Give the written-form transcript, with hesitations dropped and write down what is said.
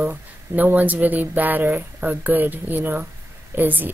No one's really bad or good, you know. Is.